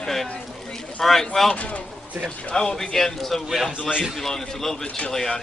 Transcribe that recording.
Okay. All right, well, I will begin so we don't delay too long. It's a little bit chilly out.